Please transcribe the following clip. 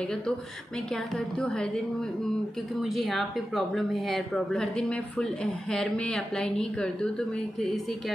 तो मैं क्या करती हूँ हर दिन, क्योंकि मुझे यहाँ पे प्रॉब्लम है, हेयर प्रॉब्लम, हर दिन मैं फुल हेयर में अप्लाई नहीं करती हूँ, तो मैं इसे क्या।